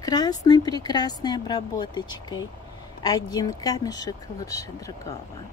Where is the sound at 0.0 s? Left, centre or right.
Centre.